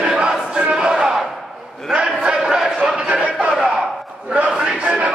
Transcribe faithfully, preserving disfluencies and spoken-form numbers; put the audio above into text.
Was przy wyborach! Ręce precz od dyrektora! Rozliczymy.